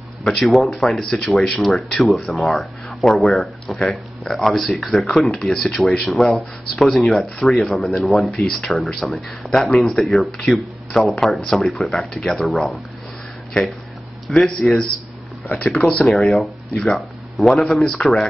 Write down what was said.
But you won't find a situation where two of them are, or where, okay, obviously there couldn't be a situation, well, supposing you had three of them and then one piece turned or something. That means that your cube fell apart and somebody put it back together wrong. Okay, this is a typical scenario. You've got one of them is correct.